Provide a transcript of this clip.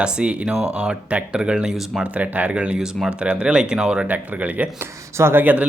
ಜಾಸ್ತಿ ಏನೋ ಟ್ರ್ಯಾಕ್ಟರ್ಗಳನ್ನ ಯೂಸ್ ಮಾಡ್ತಾರೆ, ಟೈರ್ಗಳನ್ನ ಯೂಸ್ ಮಾಡ್ತಾರೆ ಅಂದರೆ ಲೈಕ್ ಏನೋ ಅವರ ಟ್ರ್ಯಾಕ್ಟರ್ಗಳಿಗೆ. ಸೊ ಹಾಗಾಗಿ ಅದರಲ್ಲಿ.